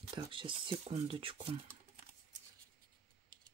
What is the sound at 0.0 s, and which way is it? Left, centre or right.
Speech, right.